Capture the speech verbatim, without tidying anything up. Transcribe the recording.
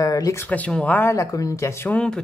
L'expression orale, la communication,